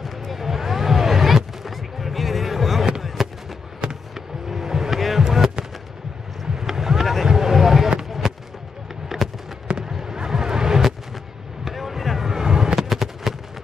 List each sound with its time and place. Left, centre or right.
0.0 s a sound: centre
3.0 s fireworks: centre
4.1 s vehicle: centre
6.5 s run: centre
7.2 s a sound: centre
8.2 s fireworks: centre
9.8 s a sound: centre
11.6 s fireworks: centre
12.8 s fireworks: centre